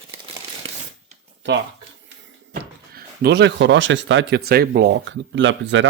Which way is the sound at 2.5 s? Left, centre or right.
Right.